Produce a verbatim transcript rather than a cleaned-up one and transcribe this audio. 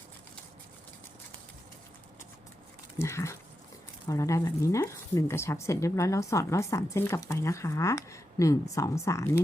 นะคะ พอเราได้แบบนี้นะหนึ่งกระชับเสร็จเรียบร้อยเราสอดลอดสามเส้นกลับไปนะคะหนึ่ง สอง สามนี่